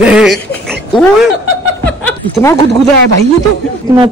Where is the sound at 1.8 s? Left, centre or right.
Centre.